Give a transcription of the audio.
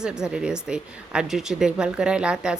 झालेली असते. आजीची देखभाल करायला त्या.